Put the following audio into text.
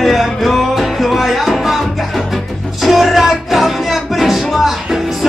Мертвая мамка вчера ко мне пришла.